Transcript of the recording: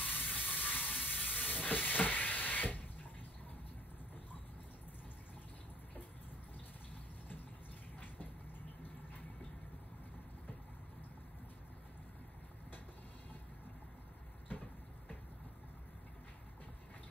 (no speech)